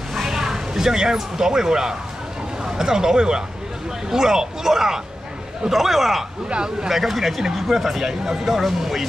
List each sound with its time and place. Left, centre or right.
0.3 s speech: centre
5.7 s speech: centre
6.5 s speech: right
6.9 s speech: centre